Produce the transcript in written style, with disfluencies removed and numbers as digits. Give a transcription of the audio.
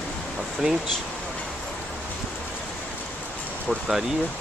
À frente, portaria.